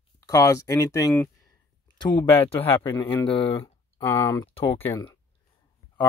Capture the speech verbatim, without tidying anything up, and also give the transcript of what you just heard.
cause anything too bad to happen in the um, token.